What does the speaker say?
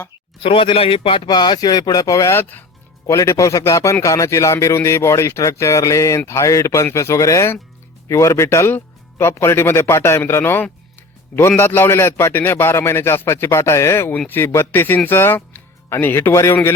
सुरुवातीला ही पाट पहा, शिळी पुढे पाहूयात. क्वालिटी पाहू शकता आपण, कानाची लांबी, रुंदी, body structure, length, height, पंच वगैरे. Pure beetle, top क्वालिटीमध्ये पाट आहे मित्रांनो. दोन दात लावलेले आहेत पाटीने. 12 महिन्याच्या आसपासची पाट आहे. उंची 32 इंच आणि हिटवर येऊन गेले.